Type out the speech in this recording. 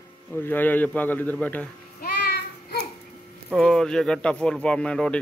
और ये पागल इधर बैठा है। और ये गट्टा फुल फॉर्म में रोटी।